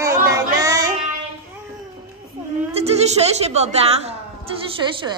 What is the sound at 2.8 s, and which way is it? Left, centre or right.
Speech, right.